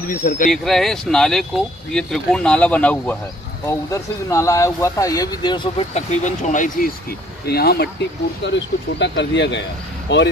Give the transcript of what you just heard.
भी सरकार देख रहे हैं इस नाले को, ये त्रिकोण नाला बना हुआ है और उधर से जो नाला आया हुआ था ये भी 150 फीट तकरीबन चौड़ाई थी इसकी। यहाँ मट्टी पूर कर इसको छोटा कर दिया गया और।